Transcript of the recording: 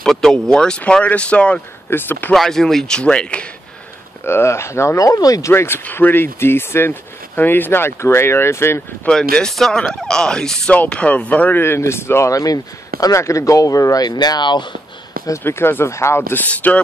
But the worst part of the song is surprisingly Drake. Now, normally Drake's pretty decent. I mean, he's not great or anything, but in this song, oh, he's so perverted in this song. I mean, I'm not going to go over it right now. That's because of how disturbing.